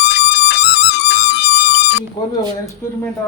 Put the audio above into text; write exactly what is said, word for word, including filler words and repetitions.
করবে এক্সপেরিমেন্ট।